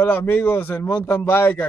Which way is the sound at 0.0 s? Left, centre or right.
Left.